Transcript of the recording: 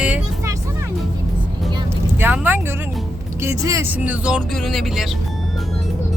Göstersene anne denizi. Yandan görün. Gece şimdi zor görünebilir.